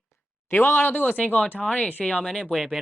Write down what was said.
ဒေဝကတော့သူ့ကိုစိန်ခေါ်ထားတဲ့ရွှေရောင်မန်နဲ့ပွဲဘယ်